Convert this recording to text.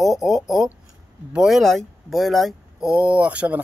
או, בוא אליי, בוא אליי. או, עכשיו אנחנו.